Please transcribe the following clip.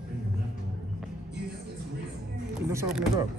Let's open it up.